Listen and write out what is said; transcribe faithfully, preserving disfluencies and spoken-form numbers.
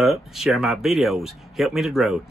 Up, share my videos, help me to grow.